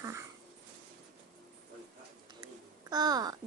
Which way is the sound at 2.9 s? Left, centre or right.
Centre.